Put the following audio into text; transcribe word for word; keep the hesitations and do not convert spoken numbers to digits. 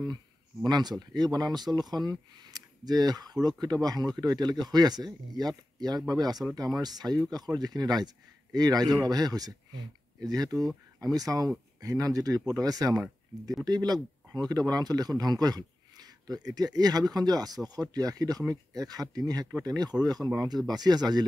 বনাঞ্চল, এই বনাঞ্চলখন যে সুৰক্ষিত বা সংৰক্ষিত এতিয়ালৈকে হৈ আছে, ইয়াত ইয়াৰ বাবে আচলতে আমাৰ চাৰিওকাষৰ যিখিনি ৰাইজ, এই ৰাইজৰ বাবেহে হৈছে। যিহেতু আমি চাওঁ, সেইদিনাখন যিটো ৰিপৰ্ট ওলাইছে আমাৰ, গোটেইবিলাক সংৰক্ষিত বনাঞ্চল দেখোন ধ্বংসই হ'ল। তো এতিয়া এই হাবিখন যে ছশ তিৰাশী দশমিক এক সাত তিনি হেক্টৰ তেনেই সৰু এখন বনাঞ্চল বাচি আছে আজিলৈ।